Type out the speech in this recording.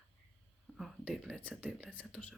О, дивляться, дивляться дуже.